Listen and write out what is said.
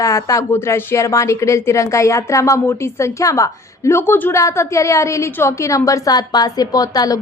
હતા. ગોધરા શહેરમાં નીકળેલ તિરંગા યાત્રામાં મોટી સંખ્યામાં લોકો જોડાયા હતા, ત્યારે આ રેલી ચોકી નંબર 7 પાસે પહોંચતા.